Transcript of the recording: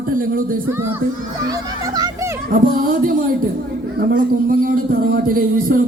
നിങ്ങൾ ഉദ്ദേശിച്ച പാട്ട്? അപ്പൊ ആദ്യമായിട്ട് നമ്മളെ കൊമ്പങ്ങാട് തറവാട്ടിലെ ഈശ്വര